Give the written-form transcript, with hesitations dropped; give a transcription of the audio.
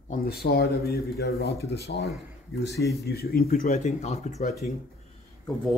On the side over here, if you go around to the side, you'll see it gives you input rating, output rating, your